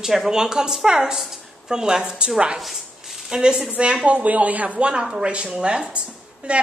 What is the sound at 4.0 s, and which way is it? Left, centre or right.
A woman's voice, right.